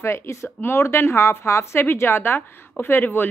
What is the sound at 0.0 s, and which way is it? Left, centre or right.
A woman's voice, left.